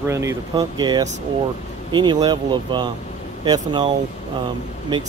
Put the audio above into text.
Run either pump gas or any level of ethanol mixed.